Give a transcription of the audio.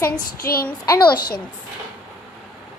And streams and oceans.